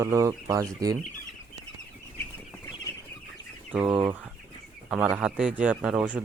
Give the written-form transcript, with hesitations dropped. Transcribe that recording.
হলো 5 দিন। তো আমার হাতে যে আপনারা ওষুধ।